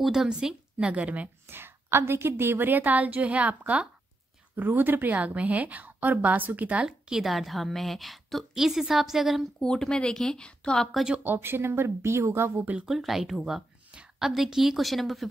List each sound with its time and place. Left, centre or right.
0.0 s a woman's voice: centre; by 1.3 s right
1.5 s a woman's voice: right
4.6 s a woman's voice: right
5.1 s a woman's voice: right
6.9 s a woman's voice: centre
9.6 s speech: centre
11.2 s speech: right
12.8 s a woman's voice: centre